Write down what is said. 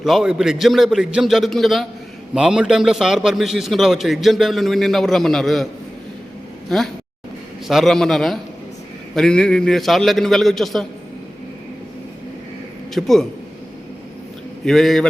ఇప్పుడు ఎగ్జామ్లో, ఇప్పుడు ఎగ్జామ్ జరుగుతుంది కదా, మామూలు టైంలో సార్ పర్మిషన్ తీసుకుని రావచ్చు. ఎగ్జామ్ టైంలో నువ్వు నిన్న ఎవరు రమ్మన్నారు? ఆ? సార్ రమ్మన్నారా? మరి సార్ లేక నువ్వు ఎలాగ వచ్చేస్తా చెప్పు. ఇవి.